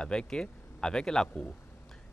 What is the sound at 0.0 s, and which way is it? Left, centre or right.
Speech, centre.